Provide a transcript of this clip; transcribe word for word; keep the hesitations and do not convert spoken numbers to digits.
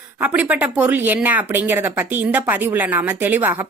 அப்படிப்பட்ட பொருள் என்ன அப்படிங்கறத பத்தி இந்த பதிவுல நாம தெளிவாக.